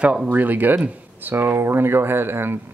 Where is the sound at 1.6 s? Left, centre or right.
Right.